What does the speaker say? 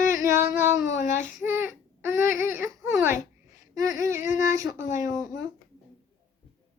Biraz daha zorlaştı. Dördüncü kolay. Dördüncü daha çok kolay oldu.